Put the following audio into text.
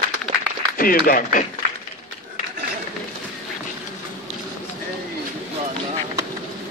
Vielen Dank.